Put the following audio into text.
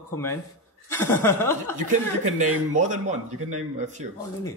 Comment. You can name more than one. You can name a few. Oh, really?